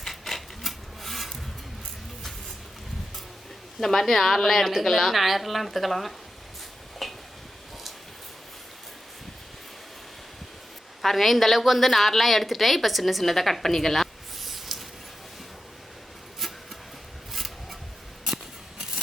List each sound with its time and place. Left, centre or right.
0.1 s rub: centre
3.8 s a woman's voice: centre
7.0 s a sound: centre
11.0 s a woman's voice: centre
16.4 s music: centre
17.3 s a sound: centre